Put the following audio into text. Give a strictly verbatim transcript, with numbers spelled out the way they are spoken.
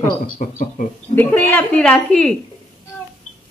दिख रही है अपनी राखी?